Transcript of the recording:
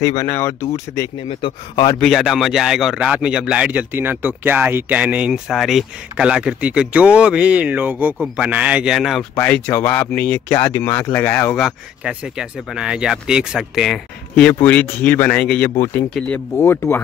ही बना है और दूर से देखने में तो और भी ज़्यादा मज़ा आएगा। और रात में जब लाइट जलती ना तो क्या ही कहने इन सारी कलाकृति के जो भी इन लोगों को बनाया गया ना, उस भाई जवाब नहीं है, क्या दिमाग लगाया होगा, कैसे कैसे बनाया गया, आप देख सकते हैं। ये पूरी झील बनाई गई है बोटिंग के लिए, बोट वहाँ।